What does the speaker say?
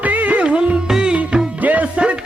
وی ہوندی جے۔